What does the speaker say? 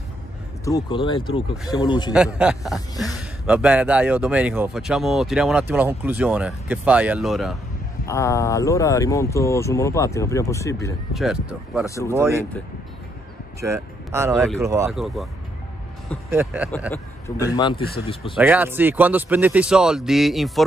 Il trucco, dov'è il trucco? Siamo lucidi. Va bene, dai, io Domenico, tiriamo un attimo la conclusione. Che fai allora? Ah, allora rimonto sul monopattino prima possibile. Certo, guarda, se vuoi. C'è. Ah no, eccolo qua. Eccolo qua. C'è un bel mantis a disposizione. Ragazzi, quando spendete i soldi,